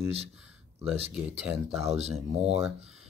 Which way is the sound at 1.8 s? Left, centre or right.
Right.